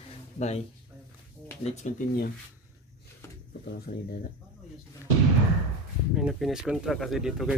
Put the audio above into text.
Bye. Let's continue. Ito lang sa dada. May na-finish contract kasi dito guys.